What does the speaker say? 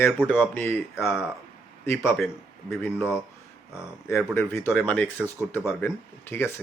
এয়ারপোর্টেও আপনি পাবেন, বিভিন্ন এয়ারপোর্টের ভিতরে মানি এক্সচেঞ্জ করতে পারবেন, ঠিক আছে।